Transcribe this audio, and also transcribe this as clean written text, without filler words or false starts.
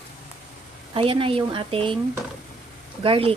Ayan na yung ating garlic.